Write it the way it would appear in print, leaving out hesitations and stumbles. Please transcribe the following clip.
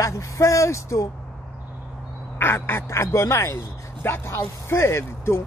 That fails to antagonize, that have failed to.